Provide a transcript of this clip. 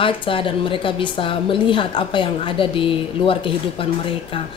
Baca dan mereka bisa melihat apa yang ada di luar kehidupan mereka.